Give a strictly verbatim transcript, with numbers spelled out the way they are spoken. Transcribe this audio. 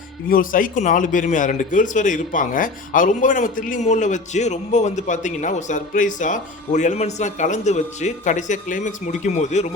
இவங்க ஒரு சைக்கோ நாலு பேருமே, ரெண்டு கேர்ள்ஸ் வேறு இருப்பாங்க. அது ரொம்பவே நம்ம த்ரில்லிங் மோடில் வச்சு ரொம்ப வந்து பார்த்தீங்கன்னா ஒரு சர்ப்ரைஸாக ஒரு எலிமெண்ட்ஸ்லாம் கலந்து வச்சு கடைசியாக கிளைமேக்ஸ் முடிக்கும் போது ரொம்ப.